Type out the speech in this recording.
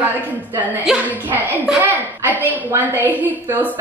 Brother can done it and you can. And then I think one day he feels